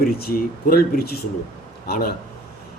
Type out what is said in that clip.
பிரித்து குறள் பிரித்து சொல்லுவோம். ஆனால்